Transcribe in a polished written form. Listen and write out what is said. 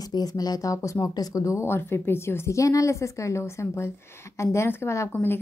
Space मिला है तो आप उस मॉक टेस्ट को दो और फिर पीछे उसी की एनालिसिस कर लो, simple. And then उसके बाद आपको मिलेगा।